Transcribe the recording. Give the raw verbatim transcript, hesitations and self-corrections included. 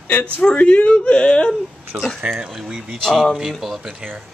It's for you, man. Because apparently we be cheating Um, people up in here.